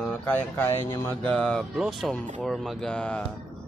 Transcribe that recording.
Kayang-kaya niya mag-blossom or mag